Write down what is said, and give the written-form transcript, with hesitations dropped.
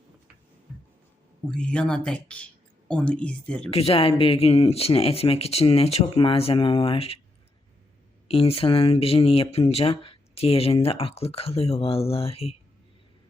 Uyuyana dek onu izlerim. Güzel bir günün içine etmek için ne çok malzeme var. İnsanın birini yapınca diğerinde aklı kalıyor vallahi.